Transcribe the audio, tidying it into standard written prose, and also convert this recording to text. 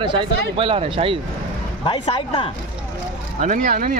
शाहिद, तेरा मोबाइल आ रहा है शाहिद। भाई साइड ना। अनन्या, अनन्या।